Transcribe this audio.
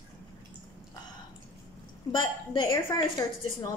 But the air fryer starts to smell.